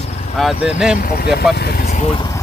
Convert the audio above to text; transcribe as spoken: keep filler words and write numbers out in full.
Uh, the name of the apartment is called.